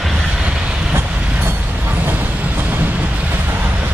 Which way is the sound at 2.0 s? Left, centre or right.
Right.